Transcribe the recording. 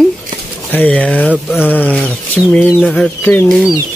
I have a seminar training.